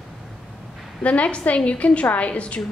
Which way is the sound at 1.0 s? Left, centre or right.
Left.